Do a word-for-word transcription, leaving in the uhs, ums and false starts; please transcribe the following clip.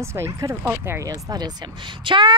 This way. He could have, oh, there he is. That is him. Charlie!